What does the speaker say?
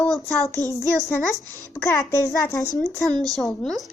Owl Talk'ı izliyorsanız bu karakteri zaten şimdi tanımış oldunuz.